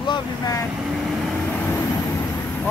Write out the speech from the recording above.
Love you, man.